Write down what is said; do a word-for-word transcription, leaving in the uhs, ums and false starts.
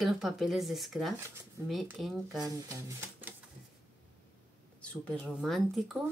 Los papeles de scrap me encantan. Súper romántico.